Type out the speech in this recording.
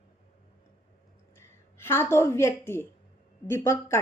हा तो व्यक्ती दीपक.